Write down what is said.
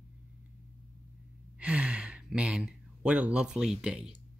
Man, what a lovely day.